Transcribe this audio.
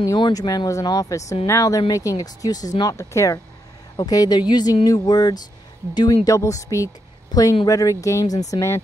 The Orange Man was in office, and now they're making excuses not to care. Okay, they're using new words, doing doublespeak, playing rhetoric games and semantics.